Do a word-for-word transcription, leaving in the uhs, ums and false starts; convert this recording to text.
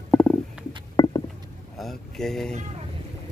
Oke.